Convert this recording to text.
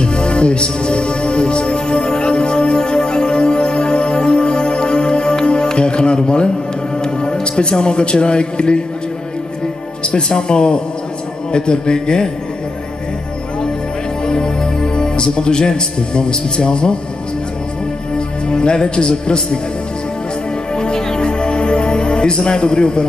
E akana, Romalen, specijalno ka ćera jekh gili, specijalno e ternenge, za mladožencite, mnogo specijalno, najveće za Krsnik i za najdobri operator.